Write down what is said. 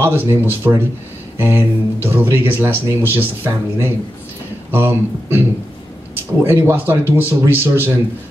Father's name was Freddie, and the Rodriguez last name was just a family name. Well, anyway, I started doing some research, and